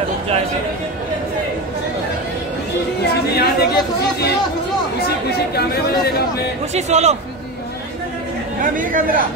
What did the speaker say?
रुक जाए। खुशी जी यहाँ देखिए, खुशी जी, खुशी खुशी कैमरे में देखा आपने। खुशी सोलो। मैम ये कैमरा।